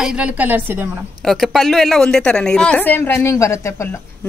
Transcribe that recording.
ಇದ್ರಲ್ಲಿ ಕಲರ್ಸ್ ಇದೆ madam. Okay, ಪಲ್ಲು ಎಲ್ಲ ಒಂದೇ ತರನೇ ಇರುತ್ತೆ? ಸೇಮ್ ರನ್ನಿಂಗ್ ಬರುತ್ತೆ ಪಲ್ಲು.